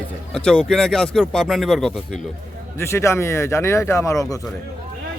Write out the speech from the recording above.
আচ্ছা, ওকে নাকি আজকে পাবনা নেবার কথা ছিল? যে সেটা আমি জানি না, এটা আমার অগোচরে।